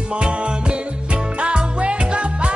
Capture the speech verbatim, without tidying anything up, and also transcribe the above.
Morning, I wake up.